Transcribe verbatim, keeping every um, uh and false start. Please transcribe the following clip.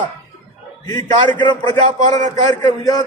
ఈ కార్యక్రమం ప్రజాపాలన కార్యక్రమం విజయవంతం.